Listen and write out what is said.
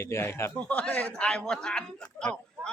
เรื่อยๆ ครับ โอ้ย ถ่ายบ่ทัน เอ้า